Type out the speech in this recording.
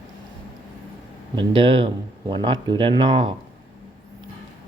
เหมือนเดิมหัวน็อตอยู่ด้านนอก